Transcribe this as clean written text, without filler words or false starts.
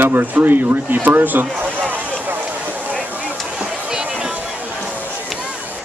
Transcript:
Number 3, Ricky Person.